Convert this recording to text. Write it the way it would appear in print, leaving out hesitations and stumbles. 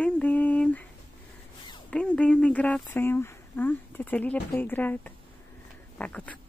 Дын-дын. Дын-дын играться им. А? Тетя Лиля поиграет. Так вот.